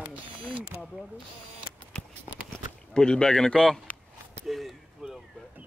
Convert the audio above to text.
Street, my brother. Put this back in the car? Yeah, you can put it on the back.